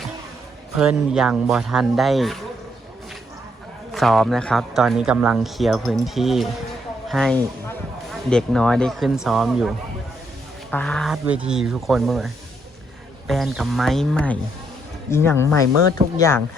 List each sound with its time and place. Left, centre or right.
0.8 s a man's voice: centre
3.9 s a man's voice: centre